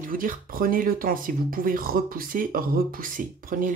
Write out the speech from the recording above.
De vous dire, prenez le temps. Si vous pouvez repousser, repoussez. Prenez